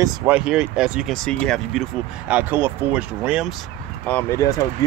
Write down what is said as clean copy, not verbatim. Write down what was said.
Right here, as you can see, you have your beautiful Alcoa forged rims. It does have a